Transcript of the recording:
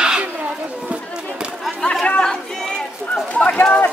Bagage.